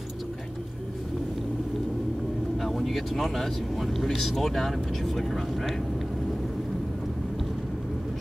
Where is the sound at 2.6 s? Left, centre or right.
Centre.